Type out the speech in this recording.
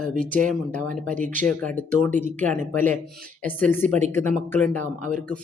വിജയമുണ്ടാവാൻ. പരീക്ഷയൊക്കെ അടുത്തുകൊണ്ടിരിക്കുകയാണ് ഇപ്പോൾ അല്ലേ? SLC പഠിക്കുന്ന മക്കളുണ്ടാവും, അവർക്ക്.